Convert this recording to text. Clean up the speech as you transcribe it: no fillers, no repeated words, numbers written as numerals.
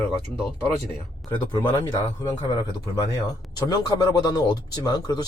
좀 더 떨어지네요. 그래도 볼만합니다. 후면 카메라 그래도 볼만해요. 전면 카메라보다는 어둡지만 그래도.